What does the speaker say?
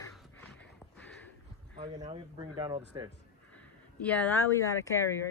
Oh yeah, now we have to bring you down all the stairs. Yeah, that we gotta carry, right?